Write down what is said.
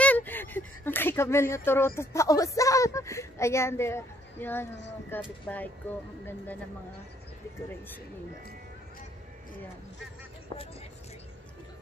Ang kay Camille Turuto pausa. Ayan, there. Yan, ang kapitbahay ko. Ang ganda ng mga decoration nila. Ayan.